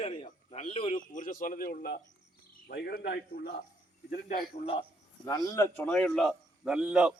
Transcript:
അറിയാം, നല്ലൊരു ഊർജ്ജസ്വലതയുള്ള, വൈഗ്രന്റ് ആയിട്ടുള്ള, വിജിലന്റ് ആയിട്ടുള്ള, നല്ല ചുണയുള്ള, നല്ല.